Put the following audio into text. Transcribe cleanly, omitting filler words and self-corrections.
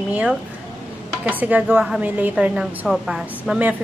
Milk. Kasi gagawa kami later ng sopas. Mamaya.